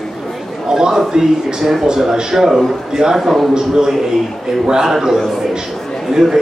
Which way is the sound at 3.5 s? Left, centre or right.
Centre.